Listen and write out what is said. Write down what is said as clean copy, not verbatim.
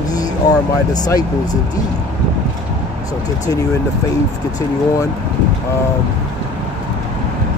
Ye are my disciples indeed. So continue in the faith, continue on.